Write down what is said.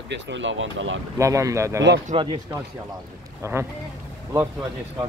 Besnoy lavandalardır. Lavandadır. Bunlar tradeskansiyalardır. Aha. Bunlar tradeskansiyalardır.